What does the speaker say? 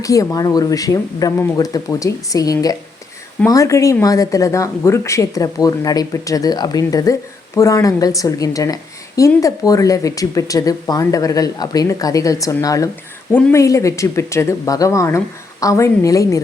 முக்கியமான ஒரு விஷயம், பிரம்ம முகூர்த்த பூஜை செய்யுங்க. மார்கழி மாதத்தில் தான் குருக்ஷேத்திர போர் நடைபெற்றது அப்படின்றது புராணங்கள் சொல்கின்றன. இந்த போரில் வெற்றி பெற்றது பாண்டவர்கள் அப்படின்னு கதைகள் சொன்னாலும் உண்மையில் வெற்றி பெற்றது பகவானும் அவன் நிலை.